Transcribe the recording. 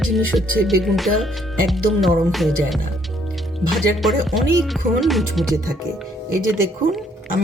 জিনিস হচ্ছে বেগুনটা একদম নরম হয়ে যায় না, ভাজার পরে অনেকক্ষণ মুচমুচে থাকে। এই যে দেখুন, আমি।